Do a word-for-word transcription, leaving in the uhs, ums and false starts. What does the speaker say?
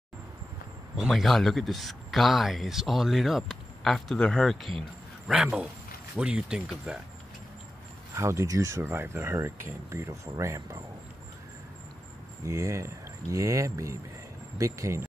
Oh my God, look at the sky. It's all lit up after the hurricane. Rambo, what do you think of that? How did you survive the hurricane, beautiful Rambo? Yeah, yeah, baby. Big canine.